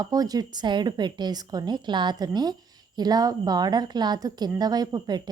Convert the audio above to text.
Opposite side పెట్టేసుకొని క్లాత్ని ఇలా బార్డర్ క్లాత్ కింద వైపు.